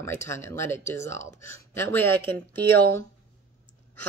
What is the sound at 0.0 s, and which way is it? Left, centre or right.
Speech, centre.